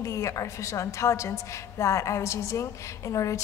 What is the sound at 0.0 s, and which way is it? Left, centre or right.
A woman's voice, left.